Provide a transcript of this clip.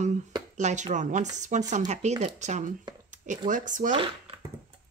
later on. Once I'm happy that it works well.